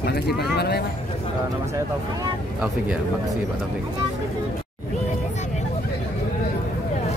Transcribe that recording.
Makasih Pak. Siapa namanya, Pak? Nama saya Taufik. Taufik ya, makasih Pak Taufik.